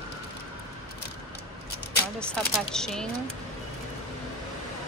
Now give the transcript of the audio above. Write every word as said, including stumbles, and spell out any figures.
Olha o sapatinho.